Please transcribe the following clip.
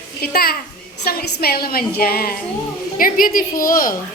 Tita, isang smile naman dyan. You're beautiful.